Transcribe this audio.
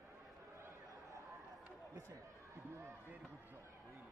Listen, you're doing a very good job, really.